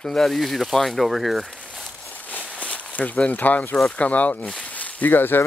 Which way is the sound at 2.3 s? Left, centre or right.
Left.